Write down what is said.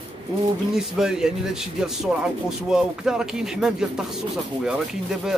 وبالنسبة يعني لهادشي ديال السرعة القصوى وكذا، راه كاين حمام ديال التخصص أخويا، راه كاين دابا.